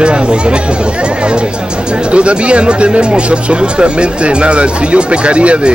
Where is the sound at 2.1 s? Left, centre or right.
Right.